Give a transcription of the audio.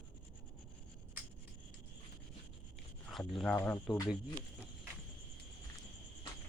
Nakadlo na ako ng tubig.